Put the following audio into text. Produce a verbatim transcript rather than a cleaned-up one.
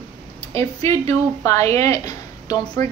If you do buy it, don't forget.